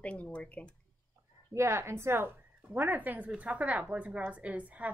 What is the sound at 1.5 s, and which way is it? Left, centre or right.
A woman's voice, right.